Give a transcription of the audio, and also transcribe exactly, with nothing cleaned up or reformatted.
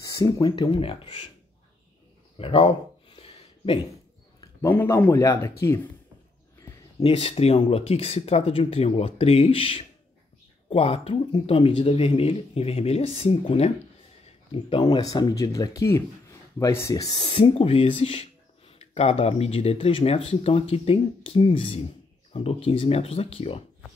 cinquenta e um metros. Legal? Bem, vamos dar uma olhada aqui nesse triângulo aqui, que se trata de um triângulo, ó, três, quatro, então a medida vermelha, em vermelho é cinco, né? Então, essa medida daqui vai ser cinco vezes, cada medida é três metros, então aqui tem quinze. Andou quinze metros aqui, ó.